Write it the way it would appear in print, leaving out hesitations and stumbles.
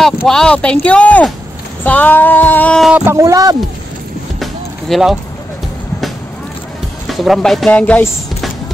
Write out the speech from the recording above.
Wow, thank you sa pangulam. Sila oh. Sobrang bait na yan, guys.